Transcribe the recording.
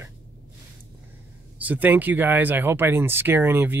So thank you guys. I hope I didn't scare any of you.